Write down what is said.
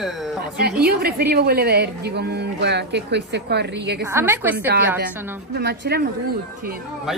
Io preferivo quelle verdi comunque, che queste qua a righe, che sono A me queste piacciono. Beh, ma ce le hanno tutti. Ma